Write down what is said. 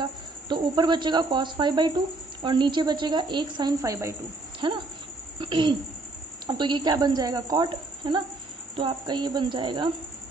तो ऊपर बचेगा cos phi by 2 और नीचे बचेगा एक sine phi by 2, है ना। अब तो ये क्या बन जाएगा, कॉट, है ना। तो आपका ये बन जाएगा।